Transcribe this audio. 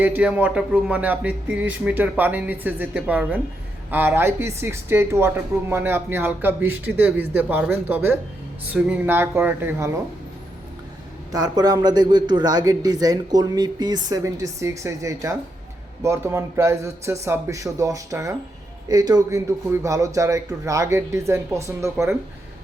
ATM waterproof মানে আপনি 30 metre পানির নিচে যেতে পারবেন। আর IP68 waterproof মানে আপনি হালকা বৃষ্টিতে ভিজতে পারবেন, তবে সুইমিং না করাটাই ভালো। তারপরে আমরা দেখব একটু রাগের ডিজাইন, কলমি P76, এই যে এটা বর্তমান প্রাইস হচ্ছে 2610 টাকা। এটাও কিন্তু খুবই ভালো যারা একটু রাগের ডিজাইন পছন্দ করেন।